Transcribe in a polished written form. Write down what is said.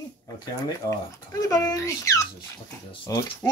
Okay, I'm oh, God. Belly button. Jesus, look at this. Okay.